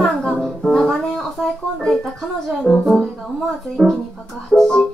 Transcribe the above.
さんが長年抑え込んでいた彼女への恐れが思わず一気に爆発し。